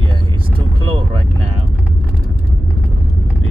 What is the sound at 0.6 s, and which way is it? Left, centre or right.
Vehicle, right.